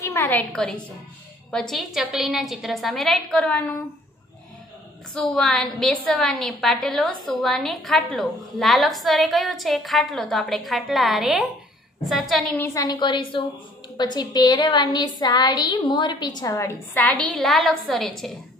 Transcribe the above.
માં રાઈટ કરીશું. પછી ચકલીના ચિત્ર સામે રાઈટ કરવાનું. સુવાન બેસવાને પાટલો, સુવાને ખાટલો. લાલ અક્ષરે કયો છે? ખાટલો. તો આપણે ખાટલા હારે સાચાની નિશાની કરીશું. પછી પહેરવાની સાડી મોર પીછાવાળી. સાડી લાલ અક્ષરે છે.